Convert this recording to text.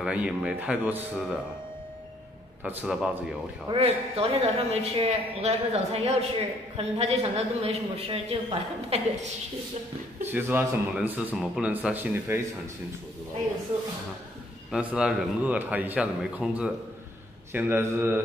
可能也没太多吃的，他吃了包子油条。不是，昨天早上没吃，我跟他说早餐要吃，可能他就想到都没什么吃，就把它买来吃了。其实他什么能吃，什么不能吃，他心里非常清楚，知道吧？他有数。但是他人饿，他一下子没控制。现在是。